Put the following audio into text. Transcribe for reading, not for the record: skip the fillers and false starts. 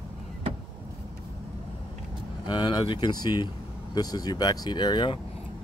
And as you can see, this is your back seat area.